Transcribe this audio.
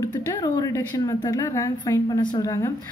கொடுத்துட்டு row reduction மெத்தடில் rank find பண்ண சொல்கிறாங்க.